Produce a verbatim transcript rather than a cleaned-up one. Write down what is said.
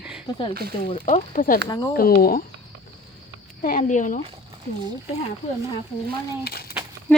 ประสาทกระโจนโอ้ประสาท ละโง่ กระโง่ ได้อันเดียวเนาะโอ้ไปหาเพื่อนมาหาฝูงมาไง